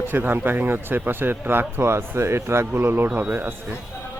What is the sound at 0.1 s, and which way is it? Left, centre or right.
Speech, right.